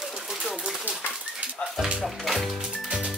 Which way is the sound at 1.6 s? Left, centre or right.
Centre.